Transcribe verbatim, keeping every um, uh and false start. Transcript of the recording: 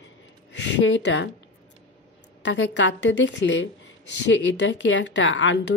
সেটা তাকে কাঁদতে দেখলে সে এটাকে একটা আন্তরিক।